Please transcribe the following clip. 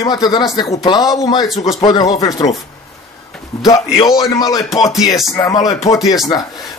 Imate danas neku plavu majicu, gospodine Hofenštruf. Da, joj, malo je potijesna, malo je potijesna.